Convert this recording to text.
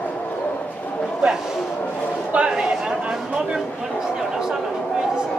Kpɔa, kpɔ anɔ be nugbɔ le fia o la sɔ alɔ ɖe do edzi si.